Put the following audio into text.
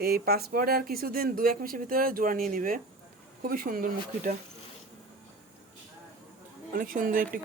এই পাসপোর্টে আর কিছুদিন 2-1 মাসের ভিতরে জোড়া নিয়ে নিবে। খুবই সুন্দর মুখিটা, অনেক সুন্দর একটি।